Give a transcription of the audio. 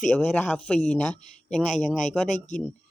สียเวลาฟรีนะ ยังไงยังไงก็ได้กิน